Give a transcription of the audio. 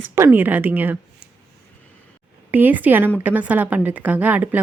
Miss பண்ணிடாதீங்க. டேஸ்டியான முட்டை மசாலா பண்ணுறதுக்காக அடுப்பில்